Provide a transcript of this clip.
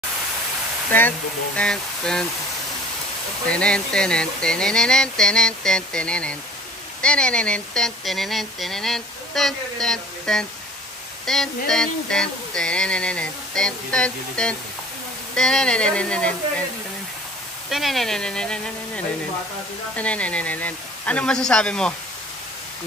Ten, ten, ten. Tenen, tenen, tenenen, tenen, ten, tenenen. Tenenen, ten, tenenen, tenenen, ten, ten, ten. Ten, ten, ten, tenenen, ten, ten, ten. Tenenen, ten, ten. Tenenen, tenenen. Ano masasabi mo?